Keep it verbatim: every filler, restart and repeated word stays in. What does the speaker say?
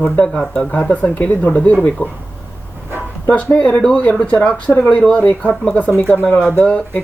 ದೊಡ್ಡ ಘಾತ, ಘಾತ ಸಂಖ್ಯೆಯಲ್ಲಿ ದೊಡ್ಡದು ಇರಬೇಕು. ಪ್ರಶ್ನೆ ಎರಡು, ಎರಡು ಚರಾಕ್ಷರಗಳಿರುವ ರೇಖಾತ್ಮಕ ಸಮೀಕರಣಗಳಾದ.